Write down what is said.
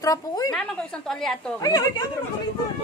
Trapo uy. Naman ko isang tuwalya ato. Ay, ay, ay, ay.